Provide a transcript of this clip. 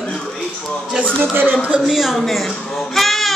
Just look at it and put me on there. Hi.